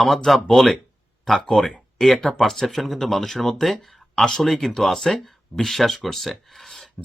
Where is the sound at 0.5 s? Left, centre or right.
Centre.